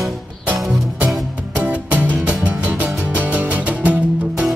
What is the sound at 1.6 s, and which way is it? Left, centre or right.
Music, right.